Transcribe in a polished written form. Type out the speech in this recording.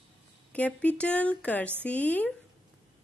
Capital cursive.